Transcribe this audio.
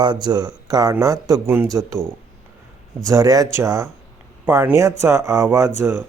कानात गुंजतो. झऱ्याच्या पाण्याचा आवाज.